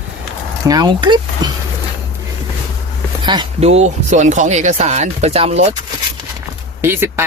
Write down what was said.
เงากริบ อ่ะดูส่วนของเอกสารประจำรถ ปี